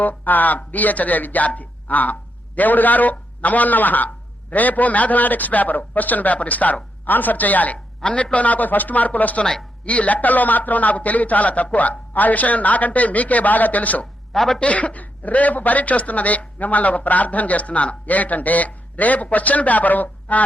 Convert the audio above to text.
BA చదివే విద్యార్థి. దేవుడు గారు నమో నమః. రేపు mathematics paper question paper ఇస్తారు, ఆన్సర్ చేయాలి. అన్నిట్లో నాకు ఫస్ట్ మార్కులు వస్తున్నాయి, ఈ లెక్కల్లో మాత్రం నాకు తెలివి చాలా తక్కువ. ఆ విషయం నాకంటే మీకే బాగా తెలుసు. కాబట్టి రేపు పరీక్ష వస్తున్నది, మిమ్మల్ని ఒక ప్రార్థన చేస్తున్నాను. ఏమిటంటే రేపు క్వశ్చన్ పేపరు.